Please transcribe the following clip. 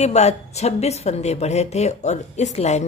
के बाद 26 फंदे बढ़े थे और इस लाइन।